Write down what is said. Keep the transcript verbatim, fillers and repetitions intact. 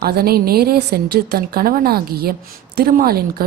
அதனை நேரே சென்று தன் கணவனாகிய திருமாலின்.